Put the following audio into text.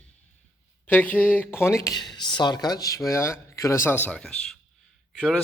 Peki konik sarkaç veya küresel sarkaç?